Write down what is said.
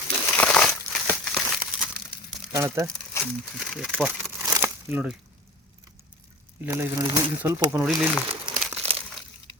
ಕಾಣುತ್ತಾ? ಯಪ್ಪ, ಇಲ್ಲಿ ನೋಡಿ, ಇಲ್ಲೆಲ್ಲ ಇದು ನೋಡಿ, ಇಲ್ಲಿ ಸ್ವಲ್ಪ ಓಪನ್ ನೋಡಿ, ಇಲ್ಲಿ ಇಲ್ಲಿ.